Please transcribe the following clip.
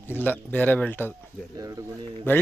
ಇಲ್ಲ, ಬೇರೆ ಬೆಲ್ಟ್ ಅದು.